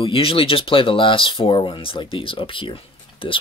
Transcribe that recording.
Usually just play the last four ones like these up here. This